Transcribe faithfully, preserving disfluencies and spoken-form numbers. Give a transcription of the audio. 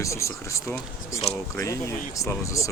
Ісусу Христу, слава Україні, слава З С У.